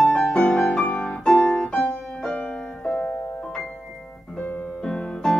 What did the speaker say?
(no speech)